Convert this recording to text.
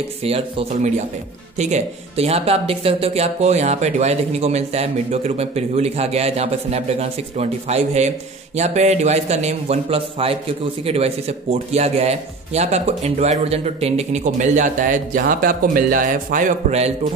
Share social media पे, ठीक है। तो यहाँ पे आप देख सकते हो कि आपको यहाँ पे डिवाइस देखने को मिलता है, मिडो के रूप में प्रीव्यू लिखा गया है, जहाँ पे स्नैपड्रैगन 625 है। यहाँ पे डिवाइस का name OnePlus 5, क्योंकि उसी के डिवाइस से पोर्ट किया गया है। यहाँ पे आपको एंड्रॉयड वर्जन तो 10 देखने को मिल जाता है, जहाँ पे आपको मिल रहा है 5 अप्रैल।